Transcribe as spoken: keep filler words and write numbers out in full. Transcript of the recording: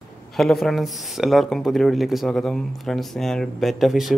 Hello friends, എല്ലാവർക്കും പുതിയ വീഡിയോയിലേക്ക് സ്വാഗതം. ഫ്രണ്ട്സ്, ഞാനൊരു ബെറ്റ ഫിഷ്.